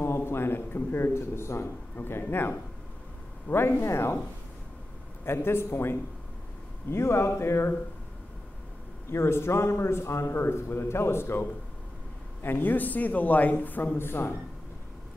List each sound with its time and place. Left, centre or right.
0.0 s a man's voice: left
5.2 s a man's voice: left
9.1 s a man's voice: left